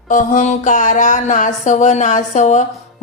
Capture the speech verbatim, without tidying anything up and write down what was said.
अहंकारा नासव नासव.